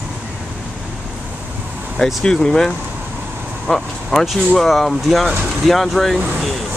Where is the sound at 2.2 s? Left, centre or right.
Centre.